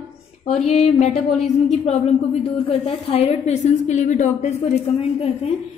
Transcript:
और ये मेटाबॉलिज्म की प्रॉब्लम को भी दूर करता है। थायराइड पेशेंट्स के लिए भी डॉक्टर्स को रिकमेंड करते हैं।